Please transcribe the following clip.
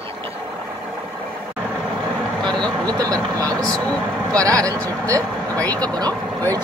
பாருங்க, உளுத்தம்பருப்பு மாவு சூப்பராக அரைஞ்சி எடுத்து வழிக்க போகிறோம். வழிச்சு.